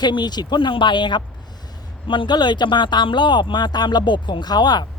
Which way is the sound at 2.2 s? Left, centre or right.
Left.